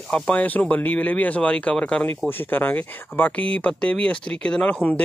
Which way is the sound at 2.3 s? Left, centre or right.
Left.